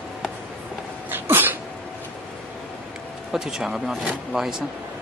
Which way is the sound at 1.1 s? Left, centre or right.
Right.